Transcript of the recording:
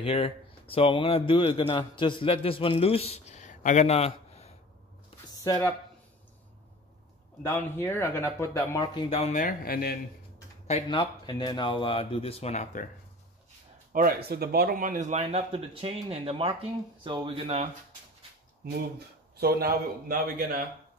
Here. So what I'm gonna do is gonna just let this one loose. I'm gonna set up down here. I'm gonna put that marking down there and then tighten up, and then I'll do this one after. All right, so the bottom one is lined up to the chain and the marking. So we're gonna move. So now we're gonna